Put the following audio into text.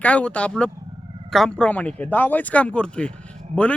काय होतं, आपलं काम प्रामाणिक आहे, दावायच काम करतोय भले.